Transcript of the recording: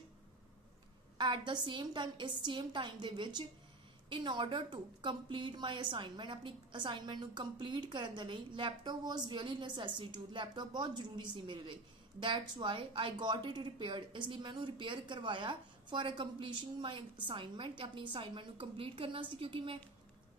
At the same time, اس same time دے وچ، in order to complete my assignment, اپنی اسائنمنٹ نوں کمپلیٹ کرن دے لئی، laptop was really necessary to, laptop بہت ضروری سی میرے لئی۔ That's why I got it repaired, اس لئی میں اوہنوں ریپیئر کروایا، for accomplishing my assignment, تے اپنی اسائنمنٹ نوں کمپلیٹ کرنا سی کیونکہ میں۔